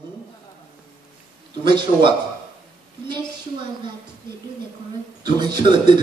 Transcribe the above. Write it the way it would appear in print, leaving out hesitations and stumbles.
To make sure what? To make sure that they do the correct. To make sure that they